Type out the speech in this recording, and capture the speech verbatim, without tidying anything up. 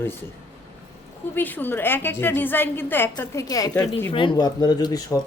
হয়েছে। খুবই সুন্দর, এক একটা ডিজাইন কিন্তু একটা থেকে একটা এটা কি ডিফারেন্ট। বলবো, আপনারা যদি সব।